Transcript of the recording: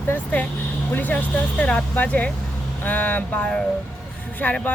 আস্তে পুলিশ আসতে আসতে রাত বাজে 12:30।